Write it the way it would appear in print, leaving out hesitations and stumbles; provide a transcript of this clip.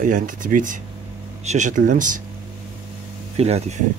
يعني تثبيت شاشة اللمس في الهاتف.